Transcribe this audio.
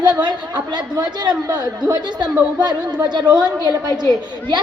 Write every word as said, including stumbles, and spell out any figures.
जवळ आपला ध्वजरंभ ध्वजस्तंभ उभारून ध्वजारोहण केलं पाहिजे. या.